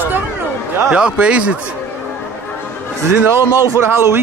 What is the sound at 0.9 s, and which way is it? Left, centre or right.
Speech, right.